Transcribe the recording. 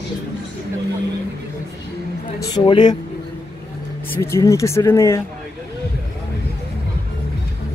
Соли, светильники соляные.